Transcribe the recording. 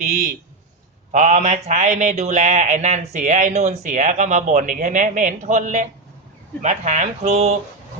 ๆ พอเอามาใช้ไม่ดูแลไอ้นั่นเสียไอ้นู่นเสียก็มาบ่นอีกใช่ไหมไม่เห็นทนเลย มาถามครู